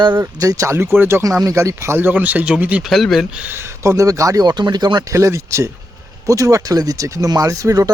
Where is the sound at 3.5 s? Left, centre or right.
Right.